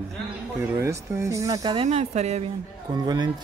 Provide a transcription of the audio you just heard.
Pero esto es... Sin la cadena estaría bien. Con Valentina.